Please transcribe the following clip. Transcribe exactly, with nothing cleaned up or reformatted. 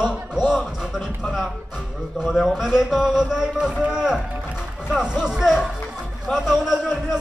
おお、ちゃんと立派な封筒でおめでとうございます。さあ、そしてまた同じように皆さん。